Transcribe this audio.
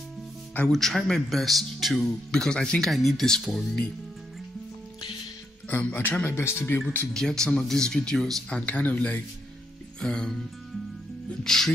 I would try my best to, because I think I need this for me. I try my best to be able to get some of these videos and kind of like